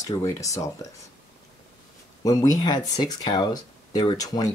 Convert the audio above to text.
Way to solve this. When we had 6 cows, there were 20.